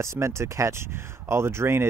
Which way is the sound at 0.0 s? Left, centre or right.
Right.